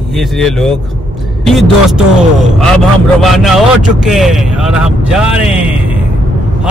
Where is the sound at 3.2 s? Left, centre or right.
Centre.